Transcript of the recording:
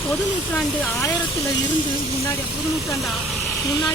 பொது நூற்றாண்டு 1000த்துல இருந்து முன்னாடி, பொது நூற்றாண்டு முன்னாடி.